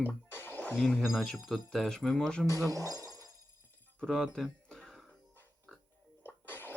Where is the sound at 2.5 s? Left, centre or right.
Right.